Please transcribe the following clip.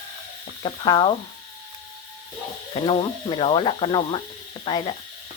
ผัดกะเพรา ขนมไม่รอละขนมอะจะไปละ